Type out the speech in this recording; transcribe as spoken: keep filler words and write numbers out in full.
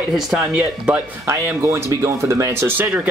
His time yet, but I am going to be going for the man. So Cedric